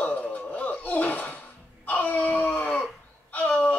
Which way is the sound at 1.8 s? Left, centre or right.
Left.